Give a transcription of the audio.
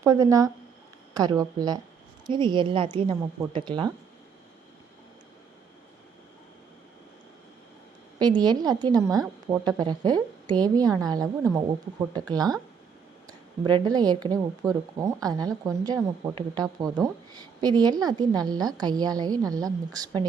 புதினா, கருவேப்பிலை இது எல்லாத்தையும் நம்ம போட்டுக்கலாம். இப்போ இது எல்லாத்தையும் நம்ம போட்ட பிறகு தேவையான அளவு நம்ம உப்பு போட்டுக்கலாம். ப்ரெட்டில் ஏற்கனவே உப்பு இருக்கும், அதனால் கொஞ்சம் நம்ம போட்டுக்கிட்டால் போதும். இப்போ இது எல்லாத்தையும் நல்லா கையாலேயே நல்லா மிக்ஸ் பண்ணி.